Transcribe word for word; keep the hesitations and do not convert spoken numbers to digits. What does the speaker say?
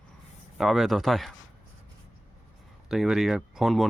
આવે તો થાય. તો એ વળી ફોન બોન.